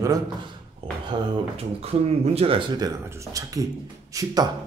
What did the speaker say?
거는 좀 큰 문제가 있을 때는 아주 찾기 쉽다.